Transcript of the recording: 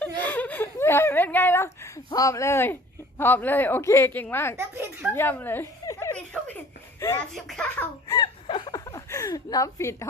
เหนื่อยเป็นไงล่ะหอบเลย หอบเลย โอเคเก่งมาก ต้องผิด เยี่ยมเลย ต้องผิดต้องผิด39 นับผิด